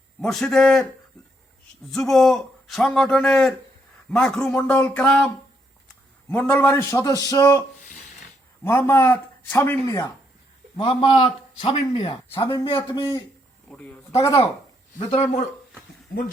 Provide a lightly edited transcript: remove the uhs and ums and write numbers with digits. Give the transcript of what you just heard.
মসজিদের যুব সংগঠনের মাকরু মন্ডল ক্রাম মন্ডলবাড়ির সদস্য মোহাম্মদ শামীম মিয়া। মোহাম্মদ শামীম মিয়া, শামীম মিয়া, তুমি টাকা দাও। ভেতরে।